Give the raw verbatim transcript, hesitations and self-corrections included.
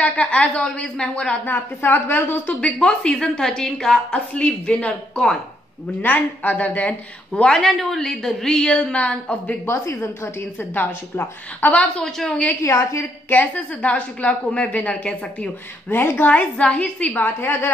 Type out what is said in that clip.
का as always मैं हूं आराधना आपके साथ। वेल, दोस्तों, big boss season thirteen का असली विनर कौन? None other than one and only the real man of Bigg Boss season thirteen, Siddharth Shukla. अब आप सोच रहे होंगे कि आखिर कैसे सिद्धार्थ शुक्ला को मैं विनर कह सकती हूँ। वेल गाइस, जाहिर सी बात है, अगर